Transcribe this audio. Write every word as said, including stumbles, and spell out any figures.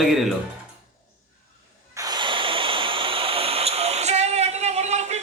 మంగళగిరిలో.